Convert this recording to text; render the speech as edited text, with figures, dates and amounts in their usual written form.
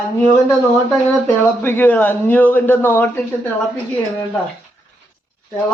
500-ന്റെ not അങ്ങനെ തിളപ്പിക്കുകയാണ്. 500-ന്റെ നോട്ടിട്ട് തിളപ്പിക്കുകയാണ് കേട്ടാ.